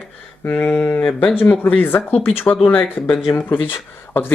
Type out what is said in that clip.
Będzie mógł również zakupić ładunek, będzie mógł również odwiedzić.